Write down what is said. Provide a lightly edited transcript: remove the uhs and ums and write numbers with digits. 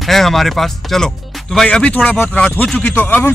है हमारे पास। चलो तो भाई अभी थोड़ा बहुत रात हो चुकी, तो अब हम